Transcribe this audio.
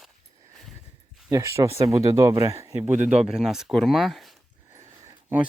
Якщо все буде добре і буде добре у нас корма. Ось.